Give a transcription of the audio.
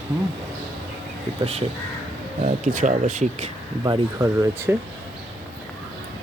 এপাশে কিছু আবাসিক বাড়িঘর রয়েছে।